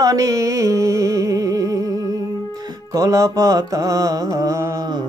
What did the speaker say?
কলা পাতা।